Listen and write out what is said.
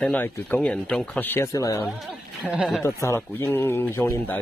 Tej no kwv Koob yeej nroo kho siab xwb los kuv tuaj txog los kuv yeej zoo li ntawd.